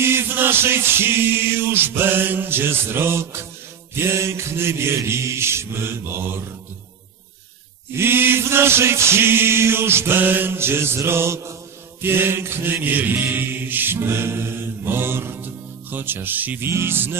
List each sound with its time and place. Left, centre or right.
0.0 s mantra: right
3.9 s chant: right
7.9 s chant: right
12.0 s mantra: right